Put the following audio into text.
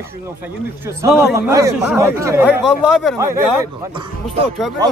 590 23 La vallahi versin şunu. Hayır vallahi veremem ya. Mustafa tövbe.